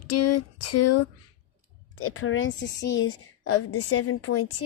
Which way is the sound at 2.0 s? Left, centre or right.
Left.